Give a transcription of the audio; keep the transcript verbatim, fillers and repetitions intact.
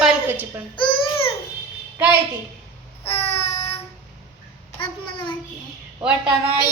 पालकाची पण. काय ती? आज मला माहित नाही. वाटाणा.